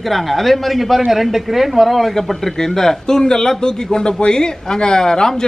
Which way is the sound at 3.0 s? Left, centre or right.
Left.